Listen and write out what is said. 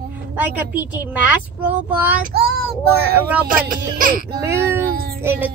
Like a PJ Masks robot or a robot it moves and.